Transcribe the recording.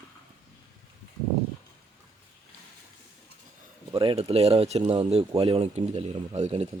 ஒரே இடத்துல இற வச்சுருந்தா வந்து கோழி வளம் கிண்டி தள்ளிட மாட்டோம். அதுக்காண்டி தான்.